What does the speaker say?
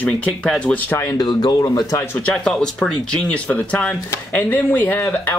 Kick pads, which tie into the gold on the tights, which I thought was pretty genius for the time. And then we have